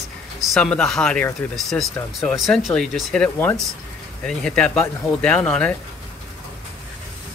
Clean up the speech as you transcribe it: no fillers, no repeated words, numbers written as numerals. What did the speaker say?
Some of the hot air through the system. So essentially you just hit it once and then you hit that button, hold down on it.